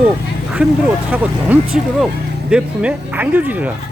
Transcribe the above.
흔들어 차고 넘치도록 내 품에 안겨주리라.